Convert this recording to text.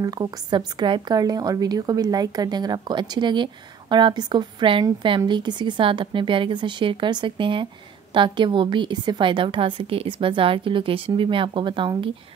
को सब्सक्राइब कर लें और वीडियो को भी लाइक कर दें अगर आपको अच्छी लगे, और आप इसको फ्रेंड, फैमिली, किसी के साथ, अपने प्यारे के साथ शेयर कर सकते हैं ताकि वो भी इससे फ़ायदा उठा सके। इस बाज़ार की लोकेशन भी मैं आपको बताऊंगी।